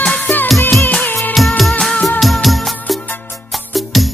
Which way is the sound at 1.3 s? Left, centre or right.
Centre.